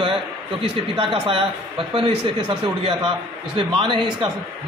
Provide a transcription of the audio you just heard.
है, क्योंकि इसके पिता का साया बचपन में इसके सर से उठ गया था, इसलिए माँ ने ही इसका।